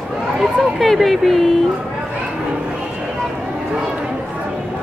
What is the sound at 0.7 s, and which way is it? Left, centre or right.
Speech, centre.